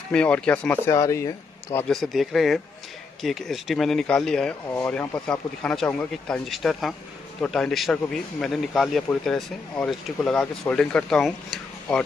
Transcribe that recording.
में और क्या समस्या आ रही है। तो आप जैसे देख रहे हैं कि एक HD मैंने निकाल लिया है और यहाँ पर से आपको दिखाना चाहूँगा कि ट्रांजिस्टर था, तो ट्रांजिस्टर को भी मैंने निकाल लिया पूरी तरह से और HD को लगा के सोल्डरिंग करता हूँ और।